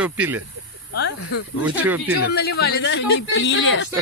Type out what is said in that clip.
Пили? А? Вы чего пили? Чего наливали, да? Еще не пили.